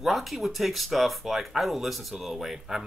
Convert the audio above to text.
Rocky would take stuff like, I don't listen to Lil Wayne. I'm